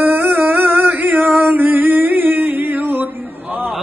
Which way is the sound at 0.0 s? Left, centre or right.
Right.